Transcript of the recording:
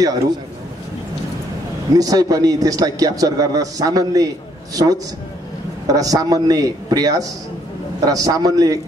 निश्चय पनि त्यसलाई क्याप्चर गर्न सामान्य सोच र सामान्य प्रयास र सामान्य।